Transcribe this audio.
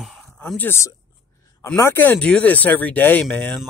I'm not going to do this every day, man.